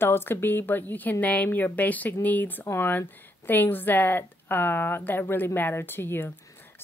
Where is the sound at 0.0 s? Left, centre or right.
Left.